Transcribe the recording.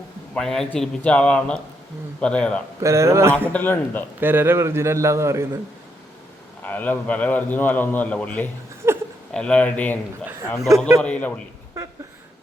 ഭയങ്കര ചിരിപ്പിച്ച ആളാണ് Pereira. Pereira. മാർക്കറ്റിലുണ്ട്. Pereira virgin അല്ലാന്ന് പറയുന്നത്. അല്ല, പെരേര വെർജിനും അല്ല, ഒന്നുമല്ല പുള്ളി. എല്ലാം റെഡിയുണ്ട്. അവൻ തുറന്നു പറയില്ല പുള്ളി.